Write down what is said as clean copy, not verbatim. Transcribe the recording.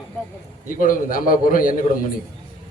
ఈ కూడా ఉంది, అంబాపురం ఇవన్నీ కూడా మునిగి.